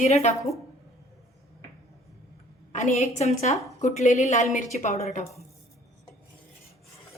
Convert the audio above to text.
जिरं टाकू आणि 1 चमचा कुटलेली लाल मिरची पावडर टाकू.